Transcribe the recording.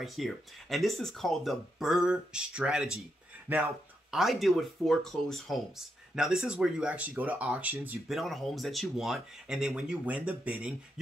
Here. And this is called the BRRRR strategy. Now, I deal with foreclosed homes. Now, this is where you actually go to auctions, you bid on homes that you want, and then when you win the bidding, you